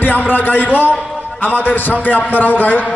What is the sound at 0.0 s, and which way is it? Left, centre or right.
A man's voice, left.